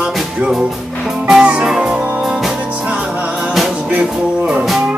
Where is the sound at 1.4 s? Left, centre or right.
Right.